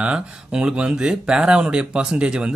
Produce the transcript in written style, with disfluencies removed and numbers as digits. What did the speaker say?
உங்களுக்கு வந்து பேராவனுடைய பர்சன்டேஜ் வந்து.